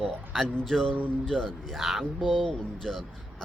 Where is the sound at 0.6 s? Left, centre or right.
Centre.